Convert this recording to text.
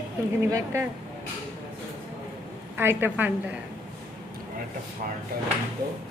তুমি কি নিবে একটা? আরেকটা ফান্টা। আর একটা ফান্টা দেন তো।